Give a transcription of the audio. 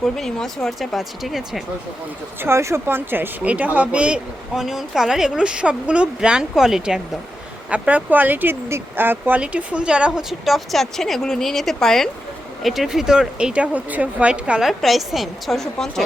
করবেন, imo WhatsApp আছে, ঠিক আছে? 650। 650। এটা হবে অনিয়ন কালার। এগুলো সবগুলো ব্র্যান্ড কোয়ালিটি একদম। আপনারা কোয়ালিটির দিক কোয়ালিটি ফুল যারা হচ্ছে টপ চাচ্ছেন, এগুলো নিয়ে নিতে পারেন। এটার ভিতর এইটা হচ্ছে white colour, price same 650।